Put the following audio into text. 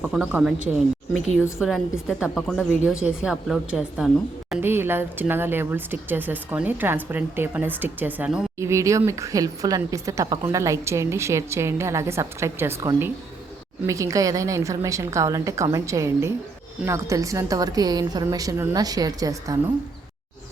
తప్పకుండా కామెంట్ చేయండి. మీకు యూస్ఫుల్ అనిపిస్తే తప్పకుండా వీడియో చేసి అప్లోడ్ చేస్తాను అండి. ఇలా చిన్నగా లేబుల్ స్టిక్ చేసేసుకొని ట్రాన్స్పరెంట్ టేప్ అనేది స్టిక్ చేశాను. ఈ వీడియో మీకు హెల్ప్ఫుల్ అనిపిస్తే తప్పకుండా లైక్ చేయండి, షేర్ చేయండి, అలాగే సబ్స్క్రైబ్ చేసుకోండి. మీకు ఇంకా ఏదైనా ఇన్ఫర్మేషన్ కావాలంటే కామెంట్ చేయండి. నాకు తెలిసినంత వరకు ఏ ఇన్ఫర్మేషన్ ఉన్నా షేర్ చేస్తాను.